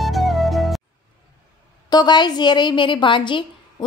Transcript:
तो गाइज ये रही मेरी भांजी।